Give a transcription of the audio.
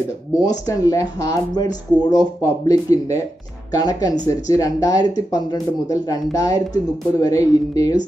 ബോസ്റ്റണിലെ Harvard school of പബ്ലിക്കിന്റെ കണക്കനുസരിച്ച് 2012 മുതൽ 2030 വരെ ഇന്ത്യയിൽ